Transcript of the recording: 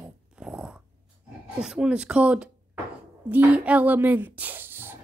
This one is called The Elements.